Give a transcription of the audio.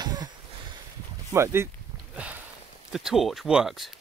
Right, the torch works.